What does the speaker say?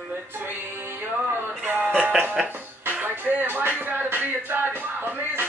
Between your thighs. Like damn, why you gotta be a thotty? My man.